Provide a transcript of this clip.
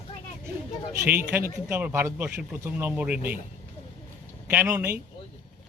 সেইখানে কিন্তু আমরা ভারতবর্ষের প্রথম নম্বরে নেই। কেন নেই?